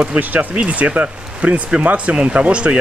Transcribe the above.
Вот вы сейчас видите, это, в принципе, максимум того, что я